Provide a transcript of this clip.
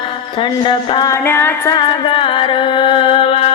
थंड पाण्याचा गारवा.